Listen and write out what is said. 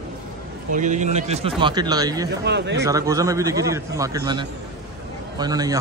और ये देखिए इन्होंने क्रिसमस मार्केट लगाई है, ज़रागोज़ा में भी देखी थी क्रिसमस मार्केट मैंने, और इन्होंने यहाँ।